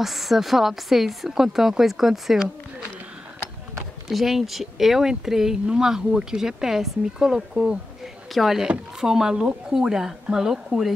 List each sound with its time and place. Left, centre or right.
0.0 s speech: centre
4.1 s speech: centre
8.0 s a sound: centre
8.6 s speech: centre